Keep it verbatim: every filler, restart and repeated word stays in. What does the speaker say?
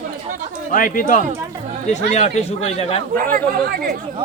ওই প্রীতম, টিস্যু নিয়ে, টিস্যু কই জায়গায়?